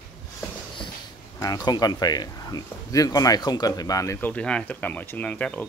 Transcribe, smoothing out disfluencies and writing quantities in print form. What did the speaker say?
Hàng không cần phải, riêng con này không cần phải bàn đến câu thứ hai, tất cả mọi chức năng test ok.